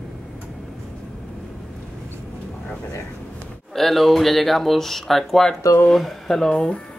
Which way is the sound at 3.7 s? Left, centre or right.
Centre.